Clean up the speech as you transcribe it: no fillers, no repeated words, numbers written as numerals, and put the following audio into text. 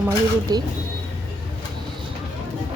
রুমালি রুটি।